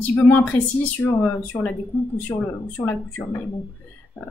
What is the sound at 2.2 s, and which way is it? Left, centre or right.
Speech, left.